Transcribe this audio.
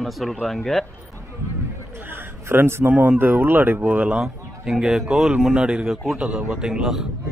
சொல்கிறாங்க. ஃப்ரெண்ட்ஸ், நம்ம வந்து உள்ளாடி போகலாம். இங்கே கோவில் முன்னாடி இருக்க கூட்டத்தை பார்த்தீங்களா?